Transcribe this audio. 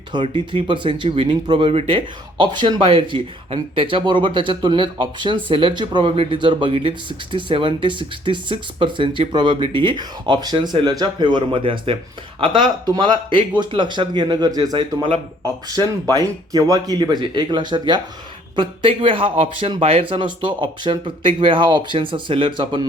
33%ची winning probability आहे option बायरची. आणि त्याच्याबरोबर त्याच्या तुलनेत ऑप्शन सेलरची प्रोबॅबिलिटी जर बघितली तर 67 ते 66%ची प्रोबॅबिलिटी ही ऑप्शन सेलरच्या फेवरमध्ये असते. आता तुम्हाला एक गोष्ट लक्षात घेणं गरजेचं आहे, तुम्हाला ऑप्शन बाईंग केव्हा केली पाहिजे. एक लक्षात घ्या, प्रत्येक वेळ हा ऑप्शन बायरचा नसतो ऑप्शन, प्रत्येक वेळ हा ऑप्शनचा सेलरचा पण.